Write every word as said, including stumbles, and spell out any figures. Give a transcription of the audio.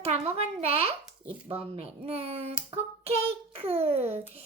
다 먹었는데 이번에는 컵케이크.